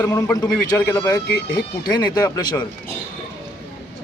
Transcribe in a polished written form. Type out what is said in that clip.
म्हणून पण तुम्ही विचार केला पाहिजे की हे कुठे नेतं आहे आपलं शहर.